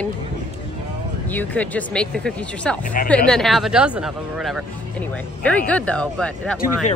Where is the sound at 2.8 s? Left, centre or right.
Left.